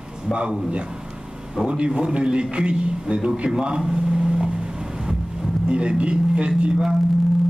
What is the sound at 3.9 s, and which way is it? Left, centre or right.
Vehicle, right.